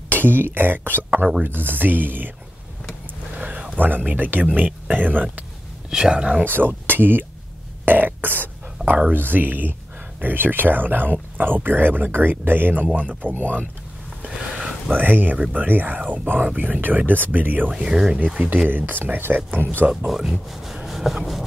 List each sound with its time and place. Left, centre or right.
0.1 s speech: right
3.3 s a sound: right
3.8 s speech: right
5.9 s speech: centre
6.4 s speech: right
7.8 s burping: right
8.9 s speech: right
15.0 s speech: right
20.1 s speech: centre